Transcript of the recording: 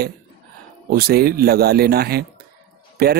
उसे लगा लेना है। प्यारे।